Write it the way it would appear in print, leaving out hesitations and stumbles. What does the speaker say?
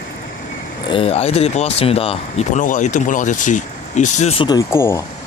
예, 아이들이 뽑았습니다. 이 번호가 있던 번호가 될 수 있을 수도 있고.